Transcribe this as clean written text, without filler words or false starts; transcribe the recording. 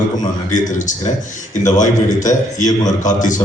நான் நன்றியை தெரிவிச்சுக்கிறேன். இந்த வாய்ப்பு அளித்த இயக்குனர் கார்த்தி.